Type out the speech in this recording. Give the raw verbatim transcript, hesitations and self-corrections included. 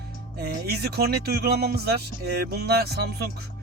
E, Easy Connect uygulamamız var. E, bunlar Samsung.